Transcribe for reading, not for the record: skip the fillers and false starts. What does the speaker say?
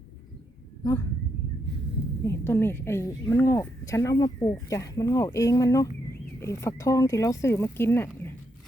เนาะ นี่ต้นนี้ไอ้มันงอกฉันเอามาปลูกจ้ะมันงอกเองมันเนาะไอ้ฟักทองที่เราซื้อมากินน่ะ